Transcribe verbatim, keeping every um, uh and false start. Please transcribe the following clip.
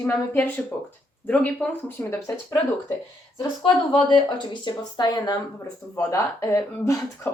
Mamy pierwszy punkt. Drugi punkt, musimy dopisać produkty. Z rozkładu wody oczywiście powstaje nam po prostu woda, yy,